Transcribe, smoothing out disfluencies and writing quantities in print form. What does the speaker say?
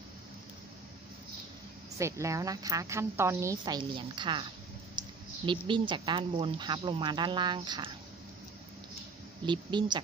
เสร็จแล้วนะคะ ขั้นตอนนี้ใส่เหรียญค่ะ ริบบิ้นจากด้านบนพับลงมาด้านล่างค่ะ ริบบิ้นจาก